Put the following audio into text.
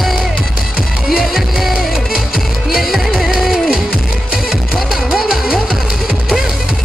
Yelele, yelele. Hopa, hopa, hopa.